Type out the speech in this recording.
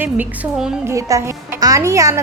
Mix होऊन घेत आहे आणि यानंतर.